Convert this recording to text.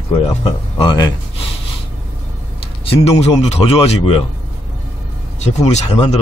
거예요, 아마. 예. 진동소음도 더 좋아지고요. 제품 우리 잘 만들었.